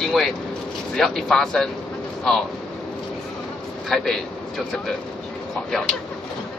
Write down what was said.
因为只要一发生，哦，台北就整个垮掉了。